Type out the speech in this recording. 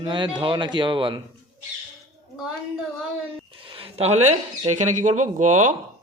ধ না কি হবে বল? তাহলে এখানে কি করব? গ।